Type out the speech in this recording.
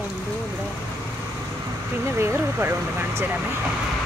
ഉണ്ട് ഇവിടെ. പിന്നെ വേറൊരു പഴമുണ്ട്, കാണിച്ചു തരാമേ.